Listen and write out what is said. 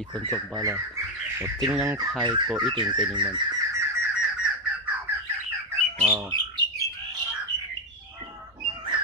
1分钟罢了，我尽量拍多一点给你们。哦。